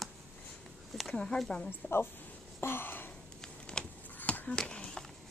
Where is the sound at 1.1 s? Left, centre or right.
Centre.